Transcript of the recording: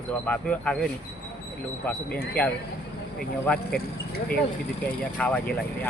જવાબ આવ્યો નહીં. એટલે હું પાછો બેંકે આવ્યો, અહીંયા વાત કરી, એ એવું કીધું કે અહીંયા ખાવા ગયેલા. એટલે.